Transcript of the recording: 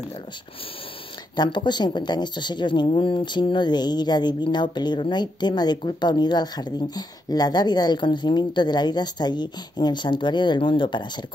Tampoco se encuentra en estos sellos ningún signo de ira divina o peligro. No hay tema de culpa unido al jardín. La dávida del conocimiento de la vida está allí, en el santuario del mundo, para ser.